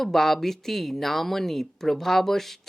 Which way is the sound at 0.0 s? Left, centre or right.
Centre.